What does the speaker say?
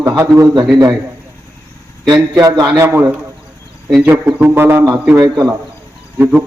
10 दिवस झालेले आहेत. त्यांच्या जाण्यामुळे त्यांच्या कुटुंबाला, नातेवाईकाला जे दुःख.